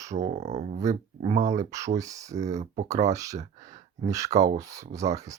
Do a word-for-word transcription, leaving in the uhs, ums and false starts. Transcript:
Що ви б мали б щось е, покраще, ніж Каус в захист.